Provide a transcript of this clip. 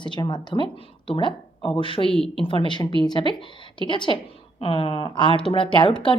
মেসেজের মাধ্যমে তোমরা অবশ্যই ইনফরমেশন পেয়ে যাবে, ঠিক আছে? আর তোমরা ট্যারোট কার্ড।